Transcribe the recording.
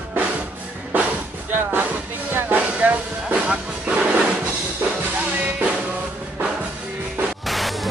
Ya, akustiknya kali ya. Akustiknya.